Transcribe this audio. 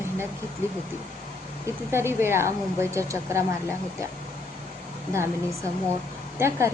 मेहनत घेतली होती. कितीतरी वेळा मुंबईच्या चकरा मारल्या होत्या. दामिनीसमोर त्या.